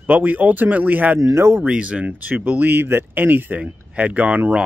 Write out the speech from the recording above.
But we ultimately had no reason to believe that anything had gone wrong.